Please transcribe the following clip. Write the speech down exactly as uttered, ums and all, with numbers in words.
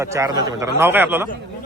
चार दाते मित्रांनो. नाव काय आपल्याला?